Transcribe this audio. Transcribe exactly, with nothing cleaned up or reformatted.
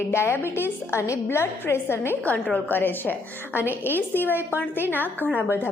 Diabetes અને blood પ્રેશરને control કરે છે અને એ સિવાય પણ તેના ઘણા બધા.